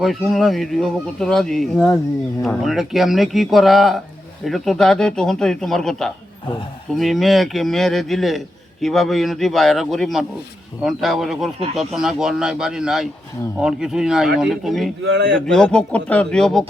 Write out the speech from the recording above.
ভাই শুনলাম এই দুই পক্ষ তো রাজি। রাজি, হ্যাঁ। মানে এটা কেমনে কি করা, এটা তো দাদা তখন তো তোমার কথা। তুমি মেয়েকে মেয়েরে দিলে কিভাবে ইনতি বাইরা গরিব মানুষ, তখন টাকা পয়সা খরচ করতে হতো না, ঘর নাই বাড়ি নাই, অন কিছুই নাই। মানে তুমি দুই পক্ষ।